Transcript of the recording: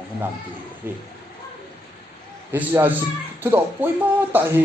hinam ti hi. Hiche a thudoh poimo tah hi.